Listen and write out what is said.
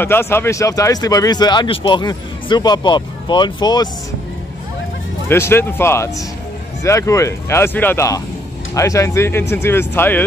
Das habe ich auf der Eisliberwiese angesprochen. Super Bob von Voss. Die Schlittenfahrt. Sehr cool. Er ist wieder da. Eigentlich ein sehr intensives Teil.